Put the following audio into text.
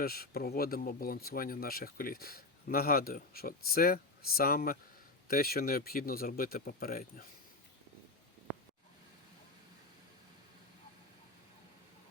Ж проводимо балансування наших коліс. Нагадую, що це саме те, що необхідно зробити попередньо.